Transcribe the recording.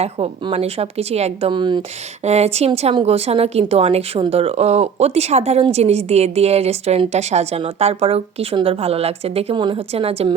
দেখো, মানে সব কিছুই একদম ছিমছাম গোছানো, কিন্তু অনেক সুন্দর। ও অতি সাধারণ জিনিস দিয়ে দিয়ে রেস্টুরেন্টটা সাজানো, তারপরেও কি সুন্দর ভালো লাগছে দেখে, মনে হচ্ছে না যে।